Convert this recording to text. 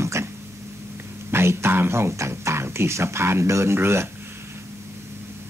กัน ไปตามห้องต่างๆที่สะพานเดินเรือ